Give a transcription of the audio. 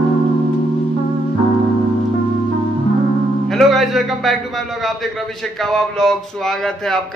Hello guys, welcome back to my vlog. आप देख रहे हो अभिषेक कावा व्लॉग। स्वागत है आपका।